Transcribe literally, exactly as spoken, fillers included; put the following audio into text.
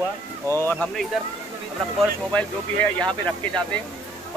और हमने इधर अपना पर्स, मोबाइल जो भी है यहाँ पे रख के जाते हैं।